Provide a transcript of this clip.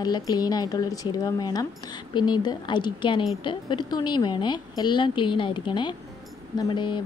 നല്ല ക്ലീൻ ആയിട്ടുള്ളൊരു ചെരുവം വേണം. പിന്നെ ഇത് അരിക്കാനായിട്ട് ഒരു തുണിയും വേണേ. എല്ലാം ക്ലീൻ ആയിരിക്കണേ. നമ്മുടെ.